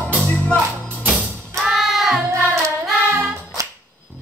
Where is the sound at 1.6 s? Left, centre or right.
Centre.